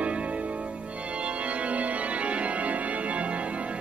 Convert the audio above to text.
(no speech)